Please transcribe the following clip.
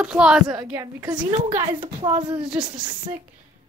Plaza again, because you know, guys, the plaza is just a sick.